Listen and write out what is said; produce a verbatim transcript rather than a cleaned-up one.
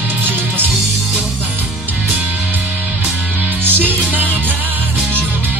She's my sweet little thing. She's my pride and joy.